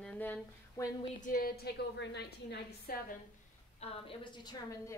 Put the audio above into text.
And then when we did take over in 1997, it was determined.